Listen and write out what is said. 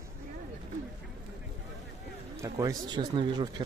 Такое, если честно, вижу впервые.